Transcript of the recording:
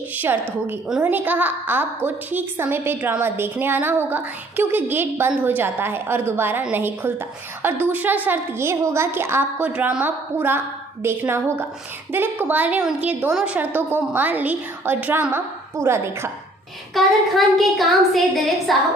शर्त होगी। उन्होंने कहा, आपको ठीक समय पे ड्रामा देखने आना होगा क्योंकि गेट बंद हो जाता है और दोबारा नहीं खुलता। और दूसरा शर्त ये होगा कि आपको ड्रामा पूरा देखना होगा। दिलीप कुमार ने उनकी दोनों शर्तों को मान ली और ड्रामा पूरा देखा। कादर खान के काम से दिलीप साहब।